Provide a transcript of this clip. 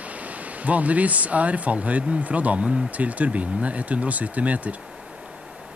Vanligvis er fallhøyden fra dammen til turbinene 170 meter.